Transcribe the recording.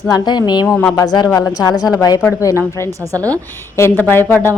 అంటే మేము మా బజార్ వాళ్ళం చాలా చాలా భయపడిపోయినాం ఫ్రెండ్స్. అసలు ఎంత భయపడ్డాం.